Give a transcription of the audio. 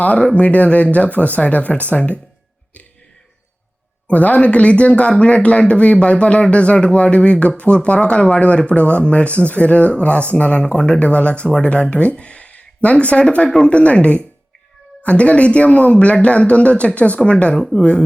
Or medium range of side effects అండి. ఉదాహరణకి lithium carbonate లాంటివి బైపోలార్ డిజార్డర్కి వాడివి పూర్వకాలం వాడేవారు. ఇప్పుడు మెడిసిన్స్ వేరే రాస్తున్నారు అనుకోండి, డివాలాక్స్ వాడి లాంటివి, దానికి సైడ్ ఎఫెక్ట్ ఉంటుందండి. అందుకే లిథియం బ్లడ్లో ఎంత ఉందో చెక్ చేసుకోమంటారు.